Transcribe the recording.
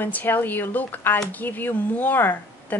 And tell you, look, I give you more than